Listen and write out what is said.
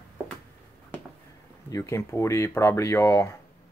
You can put it probably your